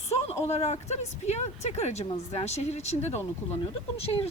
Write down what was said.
Son olarak da biz Pia tek aracımızdı. Yani şehir içinde de onu kullanıyorduk. Bunu şehir